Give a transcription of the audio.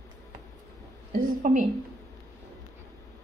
This is for me.